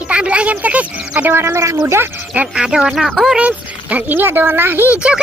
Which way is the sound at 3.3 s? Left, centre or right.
Right.